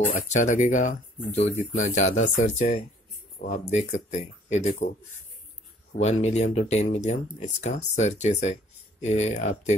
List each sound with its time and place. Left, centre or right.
0.1 s speech: left
6.0 s speech: left